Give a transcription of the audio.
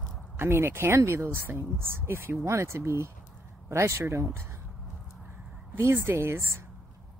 I mean, it can be those things if you want it to be, but I sure don't. These days,